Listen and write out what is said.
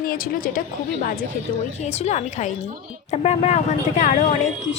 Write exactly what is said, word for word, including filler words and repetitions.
নিয়েছিল, যেটা খুবই বাজে খেতে। ওই খেয়েছিল, আমি খাইনি। তারপর আমরা ওখান থেকে আরও অনেক কিছু।